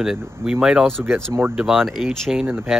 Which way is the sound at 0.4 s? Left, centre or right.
Centre.